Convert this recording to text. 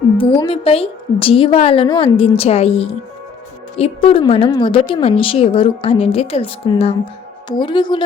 భూమిపై జీవాలను అందించాయి. ఇప్పుడు మనం మొదటి మనిషి ఎవరు అనేది తెలుసుకుందాం. పూర్వీకుల.